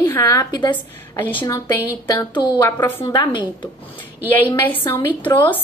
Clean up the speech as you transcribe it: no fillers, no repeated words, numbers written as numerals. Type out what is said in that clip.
Rápidas, a gente não tem tanto aprofundamento. E a imersão me trouxe